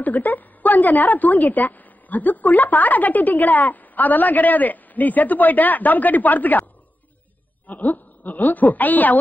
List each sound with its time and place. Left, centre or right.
0.0 s a woman's voice: left
7.6 s a woman's voice: left